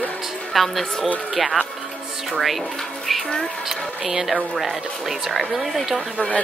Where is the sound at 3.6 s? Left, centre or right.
Centre.